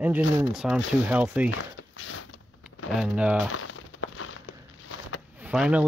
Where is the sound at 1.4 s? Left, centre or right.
Left.